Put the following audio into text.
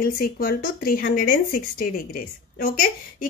Equal to 360 degrees. Okay.